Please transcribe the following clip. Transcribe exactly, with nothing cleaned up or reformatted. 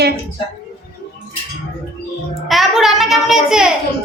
হ্যাঁ আপু, রান্না কেমন হয়েছে?